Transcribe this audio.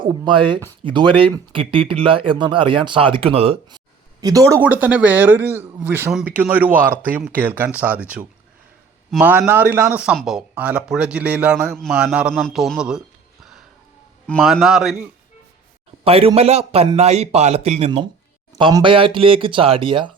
ഉമ്മയെ ഇതുവരെയും കിട്ടിയിട്ടില്ല എന്നാണ് അറിയാൻ സാധിക്കുന്നത്. ഇതോടുകൂടി തന്നെ വേറൊരു വിഷമിപ്പിക്കുന്ന ഒരു വാർത്തയും കേൾക്കാൻ സാധിച്ചു. മാന്നാറിലാണ് സംഭവം. ആലപ്പുഴ ജില്ലയിലാണ് മാന്നാറെന്നാണ് തോന്നുന്നത്. മാന്നാറിൽ പരുമല പന്നായി പാലത്തിൽ നിന്നും പമ്പയാറ്റിലേക്ക് ചാടിയ